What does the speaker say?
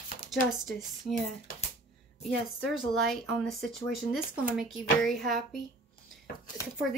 Justice, yeah. Yes, there's a light on the situation. This is going to make you very happy. For